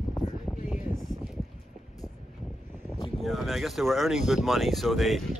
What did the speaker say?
Yeah, I mean, I guess they were earning good money, so they